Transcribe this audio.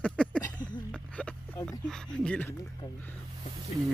Gila.